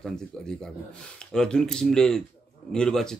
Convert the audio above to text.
तान्त्रिक अधिकार र जुन किसिमले निर्वाचित।